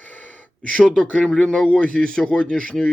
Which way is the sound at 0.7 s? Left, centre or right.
Left.